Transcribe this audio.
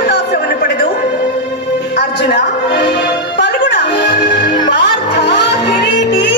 ಪಾಶುಪತಾಸ್ತ್ರವನ್ನು ಪಡೆದು ಅರ್ಜುನ, ಫಲ್ಗುಣ, ಪಾರ್ಥ, ಕಿರೀಟಿ.